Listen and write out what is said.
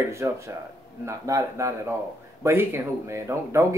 Jump shot. Not at all. But he can hoop, man. Don't.